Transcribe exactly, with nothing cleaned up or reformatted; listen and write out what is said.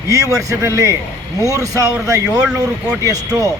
ಈ ವರ್ಷದಲ್ಲಿ ಮೂರು ಸಾವಿರದ ಏಳ್ನೂರು ಕೋಟಿಯಷ್ಟು.